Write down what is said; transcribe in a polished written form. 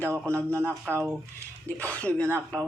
Daw ako nagnanakaw. Hindi po ako nagnanakaw.